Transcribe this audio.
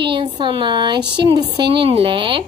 Sana. Şimdi seninle.